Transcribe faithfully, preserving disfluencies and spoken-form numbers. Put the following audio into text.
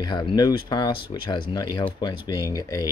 We have Nosepass, which has ninety health points, being a